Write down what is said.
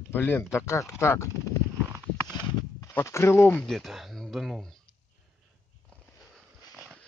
Блин, да как так? Под крылом где-то. Ну да ну.